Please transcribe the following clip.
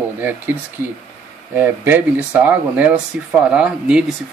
Né? Aqueles que bebem dessa água, nele se fará